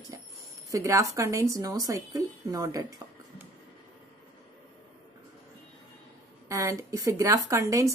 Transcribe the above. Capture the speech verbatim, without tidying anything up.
If a graph contains no cycle, no deadlock. And if a graph contains